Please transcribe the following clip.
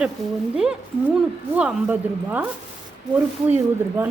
பூ வந்து 3 பூ 50 ரூபா, ஒரு பூ 20 ரூபான்னு.